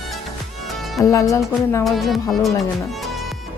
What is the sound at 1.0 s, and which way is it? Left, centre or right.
Speech, centre.